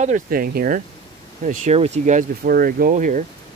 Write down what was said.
Other thing here, I'm going to share with you guys before I go here.